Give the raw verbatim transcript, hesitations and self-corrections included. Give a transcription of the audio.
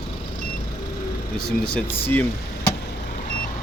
вісімдесят сім.